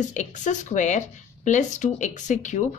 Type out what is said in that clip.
X square plus 2x cube.